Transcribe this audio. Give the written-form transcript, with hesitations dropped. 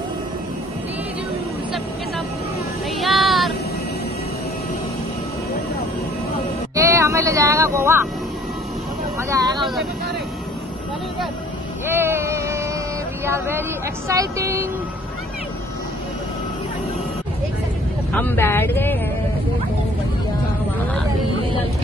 जीजू सबके सब तैयार। ये हमें ले जाएगा गोवा, मजा आएगा उधर। ये we are very exciting. हम बैठ गए हैं, देखो भैया भाभी।